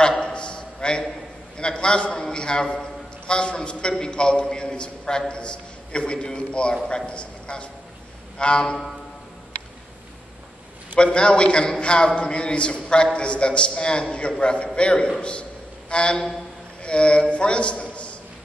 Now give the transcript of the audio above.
Practice, right? In a classroom, we have, classrooms could be called communities of practice if we do all our practice in the classroom. But now we can have communities of practice that span geographic barriers. And for instance,